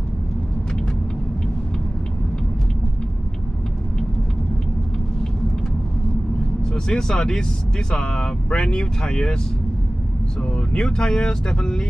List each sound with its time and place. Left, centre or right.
6.6 s speech: centre
10.4 s speech: left